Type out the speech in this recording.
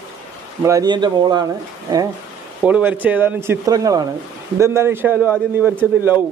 നമ്മളനിയന്റെ മോളാണ്. ഓള് വരച്ച ഏതാനും ചിത്രങ്ങളാണ്. ഇതെന്താണ് ഇഷാലു ആദ്യം നീ വരച്ചത്? ലവ്.